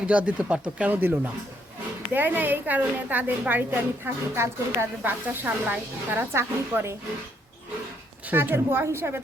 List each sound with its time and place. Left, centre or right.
0.0 s speech: right
0.9 s a woman's voice: right
8.3 s a woman's voice: right